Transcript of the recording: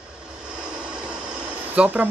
Só pra